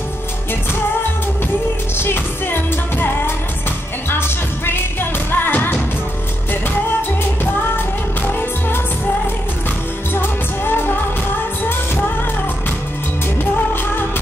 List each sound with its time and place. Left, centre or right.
2.0 s music: left
10.1 s music: left